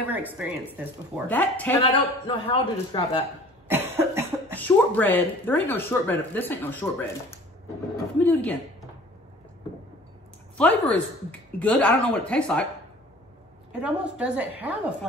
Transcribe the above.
Never experienced this before. That tastes. And I don't know how to describe that. Shortbread. There ain't no shortbread. This ain't no shortbread. Let me do it again. Flavor is good. I don't know what it tastes like. It almost doesn't have a flavor.